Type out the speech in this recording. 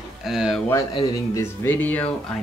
While editing this video, I